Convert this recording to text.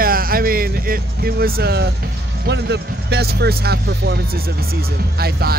Yeah, I mean, it was one of the best first half performances of the season, I thought.